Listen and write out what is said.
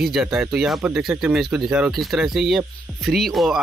घिस जाता है। तो यहाँ पर देख सकते हैं, मैं इसको दिखा रहा हूँ किस तरह से ये फ्री।